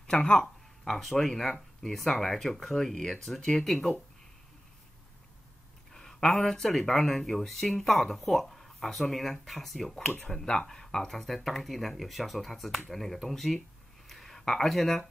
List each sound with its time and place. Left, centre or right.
0.0 s speech: centre
5.9 s speech: centre
14.0 s a sound: centre